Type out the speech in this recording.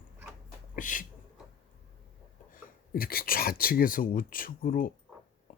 이렇게 좌측에서 우측으로.